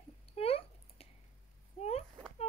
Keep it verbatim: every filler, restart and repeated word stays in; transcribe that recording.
Hmm? Hmm?